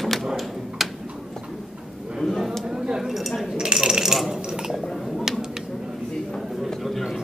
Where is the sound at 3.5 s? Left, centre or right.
Centre.